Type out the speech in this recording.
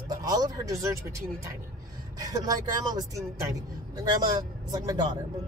But all of her desserts were teeny tiny. My grandma was teeny tiny. My grandma was like my daughter.